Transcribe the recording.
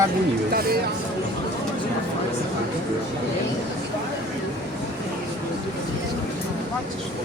Nível.